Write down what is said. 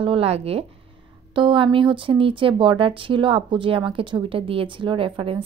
লাগে। তো আমি হচ্ছে নিচে বর্ডার ছিল, আপু যে আমাকে ছবিটা দিয়েছিল রেফারেন্স।